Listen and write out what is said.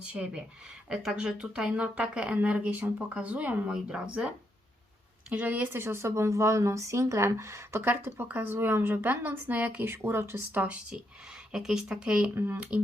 Ciebie. Także tutaj no, takie energie się pokazują, moi drodzy. Jeżeli jesteś osobą wolną, singlem, to karty pokazują, że będąc na jakiejś uroczystości, jakiejś takiej